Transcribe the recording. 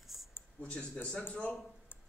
which is the central.